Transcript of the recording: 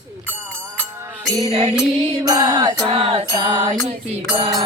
Shirdi Vasa Sai Shiva.